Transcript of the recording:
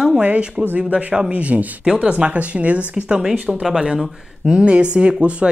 Não é exclusivo da Xiaomi, gente. Tem outras marcas chinesas que também estão trabalhando nesse recurso aí.